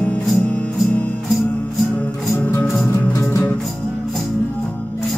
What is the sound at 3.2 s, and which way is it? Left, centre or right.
Music, left.